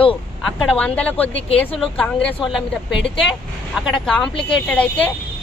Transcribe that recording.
అక్కడ వందల కొద్ది కేసులు కాంగ్రెస్ వాళ్ళ మీద పెడితే అక్కడ కాంప్లికేటెడ్ అయితే.